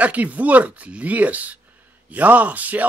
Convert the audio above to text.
Ek die woord lees, ja, self.